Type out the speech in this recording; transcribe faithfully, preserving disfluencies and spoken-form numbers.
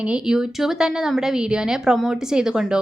YouTube തന്നെ നമ്മുടെ വീഡിയോനെ promote ചെയ്ത് കൊണ്ടുപോകും.